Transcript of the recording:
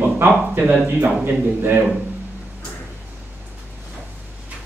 Vận tốc, cho nên chuyển động nhanh dần đều.